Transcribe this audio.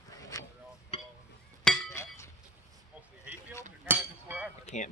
Mostly hayfields or kind of just wherever? I can't.